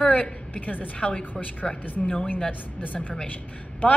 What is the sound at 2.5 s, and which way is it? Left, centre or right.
Speech, left.